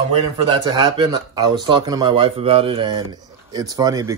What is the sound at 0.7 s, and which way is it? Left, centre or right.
Speech, centre.